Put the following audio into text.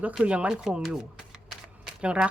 ก็คือยังมั่นคงอยู่ ยังรัก